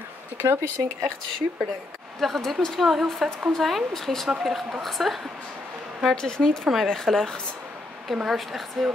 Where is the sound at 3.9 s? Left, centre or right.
Centre.